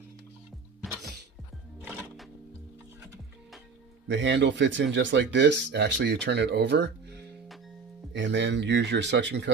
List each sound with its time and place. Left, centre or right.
4.1 s speech: right